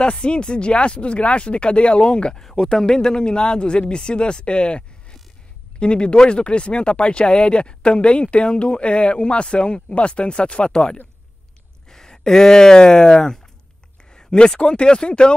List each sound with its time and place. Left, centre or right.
0.0 s speech: left